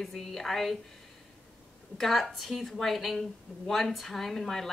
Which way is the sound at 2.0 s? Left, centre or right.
Centre.